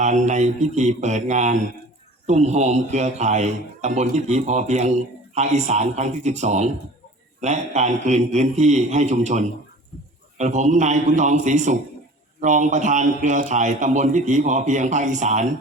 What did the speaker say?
ในพิธีเปิดงาน ตุ้มโฮมเครือข่ายตำบลวิถีพอเพียงภาคอีสานครั้งที่ 12 และการคืนพื้นที่ให้ชุมชน กระผมนายขุนทองศรีสุข รองประธานเครือข่ายตำบลวิถีพอเพียงภาคอีสาน